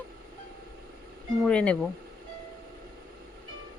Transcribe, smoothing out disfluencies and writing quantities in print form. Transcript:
মুড়ে নেব।